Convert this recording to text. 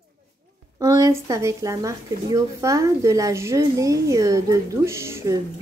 On reste avec la marque Biofa, de la gelée de douche.